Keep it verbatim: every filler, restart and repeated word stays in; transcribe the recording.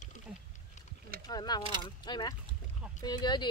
อร่อยมากหัวหอมอร่อยไหม กินเยอะๆดี